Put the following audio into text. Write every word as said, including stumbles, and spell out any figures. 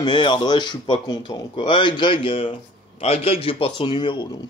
Merde, ouais, je suis pas content, quoi. Ouais, Greg, euh... ah, Greg, j'ai pas son numéro, donc.